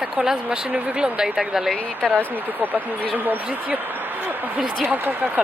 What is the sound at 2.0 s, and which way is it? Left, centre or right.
Speech, centre.